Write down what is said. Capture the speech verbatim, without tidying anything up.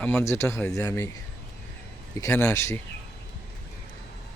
আমার যেটা হয় যে আমি এখানে আসি।